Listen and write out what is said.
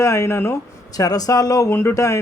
అయినను, చెరసాలలో ఉండుట.